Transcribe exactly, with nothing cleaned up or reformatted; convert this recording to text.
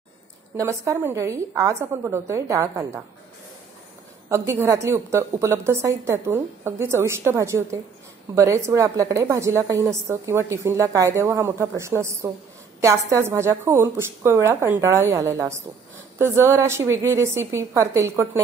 नमस्कार मंडळी, आज आपण बनवतोय डाळ कांदा. अगदी घरातली उपलब्ध साहित्यातून अगदी चविष्ट भाजी होते. बरेच वेळा आपल्याकडे भाजीला काही नसतं किंवा टिफिनला काय द्यावं हा मोठा प्रश्न असतो. त्याच त्याच भाज्या खाऊन पुष्कळ वेळा कंटाळाही आलेला असतो. तर जर अशी वेगळी रेसिपी, फार तेलकट नाही.